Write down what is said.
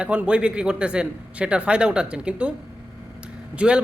এখন বই বিক্রি করতেছেন, সেটার ফায়দা উঠাচ্ছেন। কিন্তু জুয়েল।